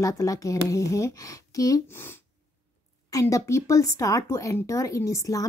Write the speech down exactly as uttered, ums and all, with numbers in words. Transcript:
अल्लाह ताला कह रहे हैं कि and the people start to enter in Islam।